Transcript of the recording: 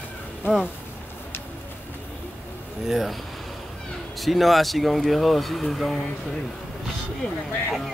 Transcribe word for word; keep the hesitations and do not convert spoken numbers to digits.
Huh? Yeah. She know how she gonna get her. She just don't wanna say it. Shit.